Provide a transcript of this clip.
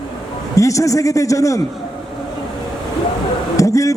2차 세계대전은 독일.